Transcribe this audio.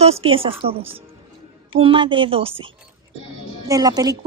Dos piezas todos. Puma de 12. De la película.